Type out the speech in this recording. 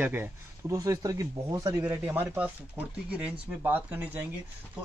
गया है। तो दोस्तों इस तरह की बहुत सारी वैरायटी हमारे पास। कुर्ती की रेंज में बात करनी चाहेंगे तो।